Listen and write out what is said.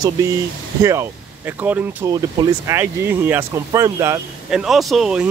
To be here. According to the police IG, he has confirmed that, and also.